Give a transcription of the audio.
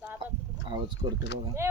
आवाज करतो बघा.